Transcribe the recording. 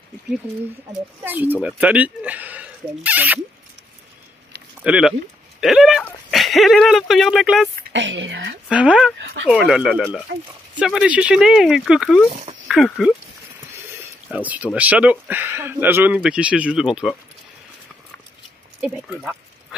Et puis rouge. Alors, Ensuite, on a Tali. Tali, Tali. Elle est là. Elle est là. Elle est là, la première de la classe. Elle est là. Ça va? Oh là là là là. Ça va les chuchunets? Coucou. Coucou. Ensuite, on a Shadow, la jaune de qui est juste devant toi. Et ben, t'es là.